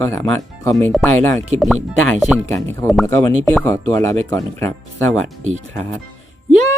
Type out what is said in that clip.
ก็สามารถคอมเมนต์ใต้ล่างคลิปนี้ได้เช่นกันนะครับผมแล้วก็วันนี้พี่ขอตัวลาไปก่อนนะครับ สวัสดีครับ